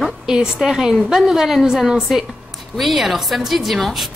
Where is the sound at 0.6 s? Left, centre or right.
Centre.